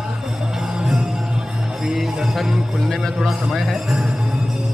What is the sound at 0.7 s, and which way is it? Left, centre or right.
Music, centre.